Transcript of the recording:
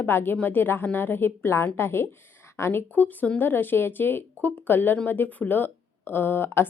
बागेमध्ये राहणारं हे प्लांट आहे आणि खूप सुंदर असे याचे खूप कलरमध्ये फुलं.